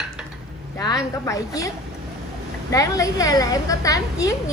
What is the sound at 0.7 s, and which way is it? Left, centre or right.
Speech, centre.